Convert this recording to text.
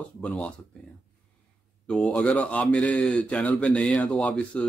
बनवा सकते हैं। तो अगर आप मेरे चैनल पे नए हैं तो आप इस